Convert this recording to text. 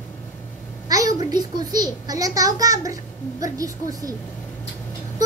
Ayo berdiskusi. Kalian tahu gak berdiskusi?